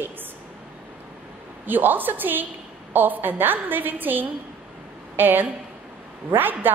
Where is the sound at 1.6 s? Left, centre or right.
Right.